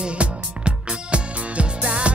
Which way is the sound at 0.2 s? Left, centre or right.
Right.